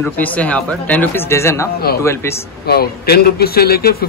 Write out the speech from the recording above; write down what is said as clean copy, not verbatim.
Rupees से यहाँ पर 10 रुपीज़ डजन ना, 12 पीस। 10 रुपीज़ से लेके।